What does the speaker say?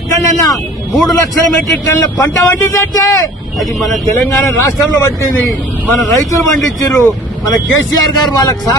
ఎక్కడన్నా 3 లక్షల మెట్రిక్ టన్నుల పంట పండిందంటే అది మన తెలంగాణ రాష్ట్రంలో పట్టింది, మన రైతులు పండించారు, మన కేసీఆర్ గారు వాళ్ళకి.